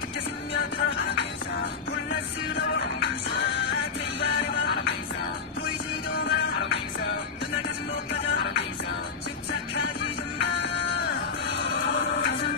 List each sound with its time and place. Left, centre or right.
2.5 s music: left
6.2 s music: left
8.1 s music: left
10.4 s music: left